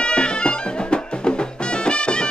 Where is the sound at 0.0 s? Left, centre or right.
Left.